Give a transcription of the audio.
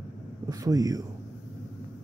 For you.